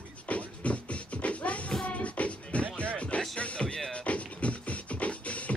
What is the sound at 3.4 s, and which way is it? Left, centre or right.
Music, left.